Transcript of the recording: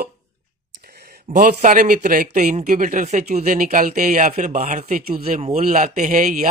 बहुत सारे मित्र एक तो इंक्यूबेटर से चूजे निकालते हैं या फिर बाहर से चूजे मोल लाते हैं या।